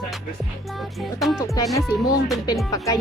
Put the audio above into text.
ไม่ต้องตกใจนะสีม่วงเป็นปากกา